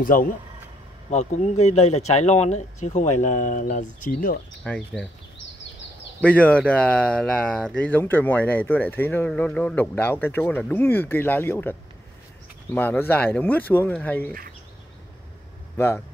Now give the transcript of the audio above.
Giống và cũng cái đây là trái lon đấy chứ không phải là chín đâu ạ. Hay nè. Bây giờ là cái giống chòi mòi này tôi lại thấy nó độc đáo cái chỗ là đúng như cây lá liễu thật, mà nó dài nó mướt xuống hay. Vâng.